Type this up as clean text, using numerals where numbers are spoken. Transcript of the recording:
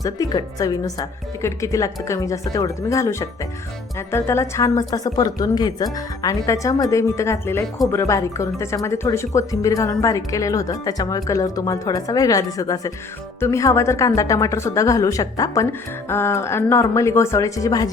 तिखट चवीनुसार, तिखट किती लागतं कमी जास्त तेवढं तुम्ही घालू शकताय. तर त्याला छान मस्त असं परतून घ्यायचं आणि त्याच्यामध्ये मी तर घातलेलं आहे खोबरं बारीक करून, त्याच्यामध्ये थोडीशी कोथिंबीर घालून बारीक केलेलं होतं, त्याच्यामुळे कलर तुम्हाला थोडासा वेगळा दिसत असेल. तुम्ही हवा तर कांदा टमाटरसुद्धा घालू शकता, पण नॉर्मली घोसावळ्याची जी भाजी.